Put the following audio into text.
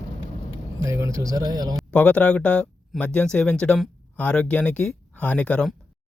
ఇదిగోండి చూసారా ఎలా. పొగ త్రాగుట, మద్యం సేవించడం ఆరోగ్యానికి హానికరం.